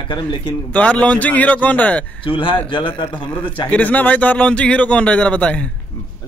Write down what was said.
करम, लेकिन तोहार लॉन्चिंग हीरो कौन रहे? चूल्हा जलता तो हमरो तो चाहिए। कृष्णा भाई, तोहार लॉन्चिंग हीरो कौन रहे, जरा बताएं।